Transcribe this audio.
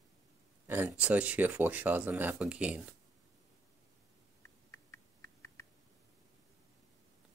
and search here for Shazam app again.